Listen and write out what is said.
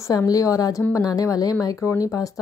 Family. और आज हम बनाने वाले हैं मैक्रोनी पास्ता।